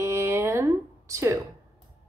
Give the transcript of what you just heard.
And 2.